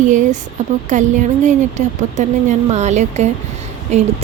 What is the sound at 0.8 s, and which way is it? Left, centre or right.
Speech, right.